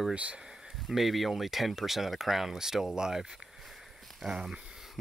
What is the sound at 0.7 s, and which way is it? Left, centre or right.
Speech, centre.